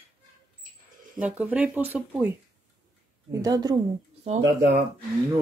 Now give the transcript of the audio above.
Dacă vrei, poți să pui. Îi da drumul, sau? Da, da, nu.